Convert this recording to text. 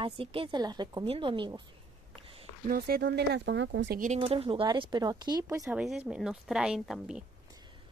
Así que se las recomiendo, amigos. No sé dónde las van a conseguir en otros lugares, pero aquí pues a veces nos traen también.